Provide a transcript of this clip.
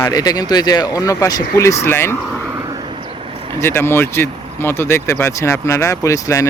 আর এটা কিন্তু এই যে অন্য পাশে পুলিশ লাইন, যেটা মসজিদ মতো দেখতে পাচ্ছেন আপনারা, পুলিশ লাইনের।